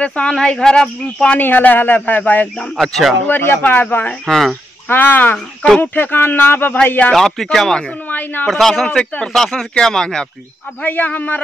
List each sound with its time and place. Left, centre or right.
0.0 s speech: left
1.4 s a man's voice: left
2.8 s speech: centre
3.3 s speech: left
3.6 s speech: left
4.3 s speech: centre
4.8 s a man's voice: left
7.1 s speech: centre
8.1 s a man's voice: left
8.5 s speech: centre
8.7 s speech: centre
10.8 s a man's voice: left